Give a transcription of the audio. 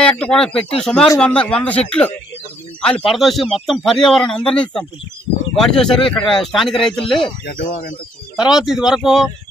Act కూడా పెట్టి సుమారు 100 చెట్లు వాళ్ళు పడదోసి మొత్తం పర్యావరణం అందరినీ పాడు చేశారు ఇక్కడ స్థానిక రైతుల్ని. తర్వాత ఇది వరకు.